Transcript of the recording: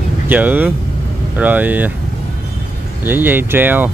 Chữ rồi những dây treo.